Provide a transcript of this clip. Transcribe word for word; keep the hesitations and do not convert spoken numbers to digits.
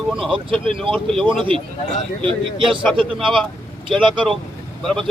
બોલવાનો હક છે, એટલે એનો અર્થ એવો નથી કે ઇતિહાસ સાથે તમે આવા ચેડા કરો, બરાબર છે.